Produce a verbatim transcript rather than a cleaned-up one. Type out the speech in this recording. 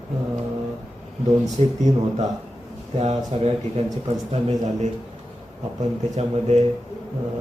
दोनशे तीन होता. त्या सगळ्या ठिकाणचे पंचनामे झाले. आपण त्याच्यामध्ये.